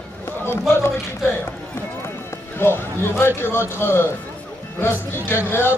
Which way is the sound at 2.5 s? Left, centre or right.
Left.